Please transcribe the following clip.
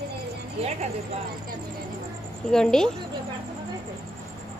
ఇగోండి.